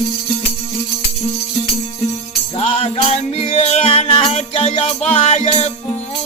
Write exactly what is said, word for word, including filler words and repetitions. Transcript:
जागा मिळाना त्या बायको.